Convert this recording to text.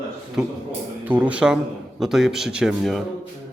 Tu ruszam, no to je przyciemnia.